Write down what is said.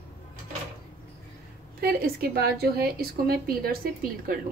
फिर इसके बाद जो है इसको मैं पीलर से पील कर लूँ।